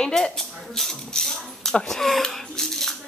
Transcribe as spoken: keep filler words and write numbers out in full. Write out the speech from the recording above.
It? Oh.